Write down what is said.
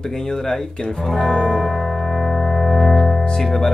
Pequeño drive que en el fondo sirve para